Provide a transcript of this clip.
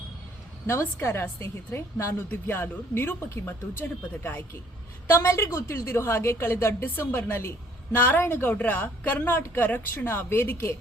ನಮಸ್ಕಾರ ಸ್ನೇಹಿತರೆ, ನಾನು ದಿವ್ಯಾ ಆಲೂರ್, ನಿರೂಪಕಿ ಮತ್ತು ಜನಪದ ಗಾಯಕಿ. ತಮ್ಮೆಲ್ಲರಿಗೂ ತಿಳಿದಿರೋ ಹಾಗೆ ಕಳೆದ ಡಿಸೆಂಬರ್ನಲ್ಲಿ ನಾರಾಯಣಗೌಡರ ಕರ್ನಾಟಕ ರಕ್ಷಣಾ ವೇದಿಕೆ.